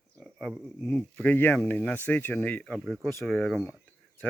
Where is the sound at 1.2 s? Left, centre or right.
Left.